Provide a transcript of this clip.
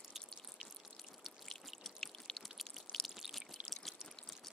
(no speech)